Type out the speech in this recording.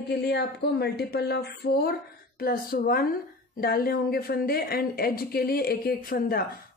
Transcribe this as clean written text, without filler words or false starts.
के लिए आपको मल्टीपल ऑफ 4 + 1 डालने होंगे फंदे एंड एज के लिए एक एक फंदा।